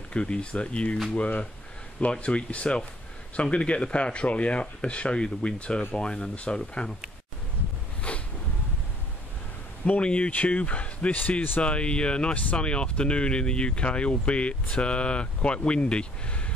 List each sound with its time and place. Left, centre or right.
0.1 s speech: centre
8.1 s a sound: left
9.8 s speech: left